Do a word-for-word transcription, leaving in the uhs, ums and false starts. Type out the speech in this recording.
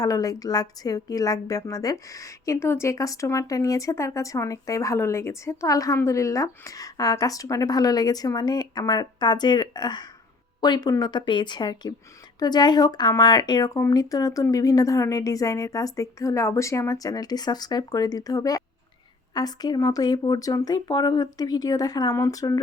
ভালো লাগছে কি লাগবে আপনাদের, কিন্তু যে কাস্টমারটা নিয়েছে তার কাছে অনেকটাই ভালো লেগেছে। তো আলহামদুলিল্লাহ, কাস্টমারের ভালো লেগেছে মানে আমার কাজের পরিপূর্ণতা পেয়েছে আর কি। তো যাই হোক, আমার এরকম নিত্য নতুন বিভিন্ন ধরনের ডিজাইনের কাজ দেখতে হলে অবশ্যই আমার চ্যানেলটি সাবস্ক্রাইব করে দিতে হবে। আজকের মতো এই পর্যন্তই, পরবর্তী ভিডিও দেখার আমন্ত্রণ।